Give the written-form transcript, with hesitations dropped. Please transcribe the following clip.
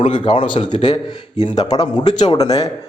முழுக்க கவனம் செலுத்திட்டு இந்த படம் முடித்த உடனே.